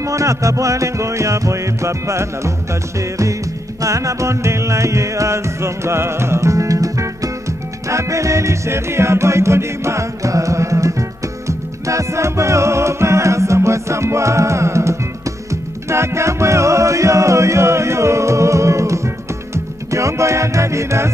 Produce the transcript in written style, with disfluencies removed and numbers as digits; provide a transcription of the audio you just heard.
Monaka bwalengo ya boye papa naluka chéri nga nabondela ye azonga. Nabeleli chéri ya boy kondimanga nasambwe o masambwasambwa nakamwe oyoyoyo nyongo ya nani na.